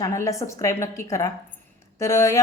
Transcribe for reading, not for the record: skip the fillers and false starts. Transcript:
चॅनलला सबस्क्राईब नक्की करा. तर या.